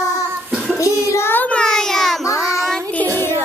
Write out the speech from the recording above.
थिलो माया।